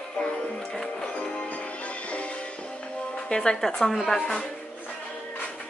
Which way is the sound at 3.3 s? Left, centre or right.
Left.